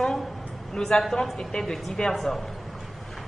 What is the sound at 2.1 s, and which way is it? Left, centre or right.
Speech, centre.